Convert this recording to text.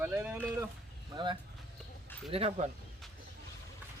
เร็วเร็วเร็วเร็วมามา สวัสดีครับก่อน